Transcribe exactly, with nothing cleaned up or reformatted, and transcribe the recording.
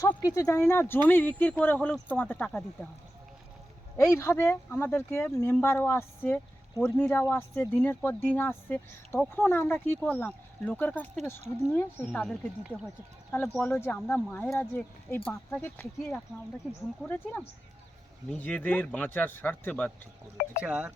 সব কিছু জানি না, জমি বিক্রি করে হলেও তোমাদের টাকা দিতে হবে। এইভাবে আমাদেরকে মেম্বারও আসছে, কর্মীরাও আসছে, দিনের পর দিন আসছে। তখন আমরা কি করলাম, লোকের কাছ থেকে সুদ নিয়ে সেই তাদেরকে দিতে হয়েছে। তাহলে বলো যে আমরা মায়েরা যে এই বাঁধটাকে ঠেকিয়ে রাখলাম, আমরা কি ভুল করেছিলাম? নিজেদের বাঁচার স্বার্থে বাদ ঠিক করেছে। আচ্ছা।